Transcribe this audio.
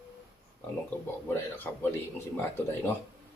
บ่าวนงก็บอกบ่ได้แล้วครับว่าเลขมันสิมาตัวใดเนาะ